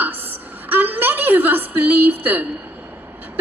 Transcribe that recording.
Us. And many of us believed them.